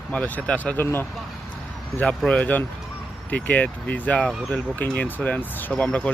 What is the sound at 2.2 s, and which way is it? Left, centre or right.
Speech, centre.